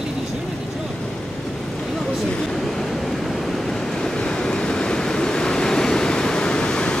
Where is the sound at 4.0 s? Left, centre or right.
Centre.